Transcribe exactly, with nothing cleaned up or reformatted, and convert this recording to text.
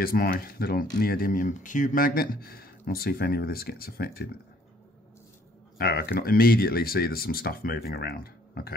Here's my little neodymium cube magnet. We'll see if any of this gets affected. Oh, I can immediately see there's some stuff moving around. Okay.